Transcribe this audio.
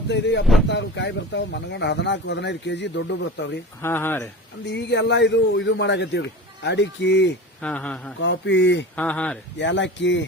75, 76 ಕಾಯಿ ಬರ್ತಾವ. ಮನಗಂಡ 14, 15 ಕೆಜಿ ದೊಡ್ಡ ಬರ್ತಾವ್ರಿ. ಹಾ ಹಾ ರೀ. ಅಂದ್ ಈಗೆಲ್ಲ ಇದು ಮಾಡಾಕತ್ತೀವ್ರಿ, ಅಡಿಕಿ, ಹಾ ಹಾ ಹಾ ಕಾಫಿ, ಹಾ ಹಾ ರೀ. ಏಲಕ್ಕಿ.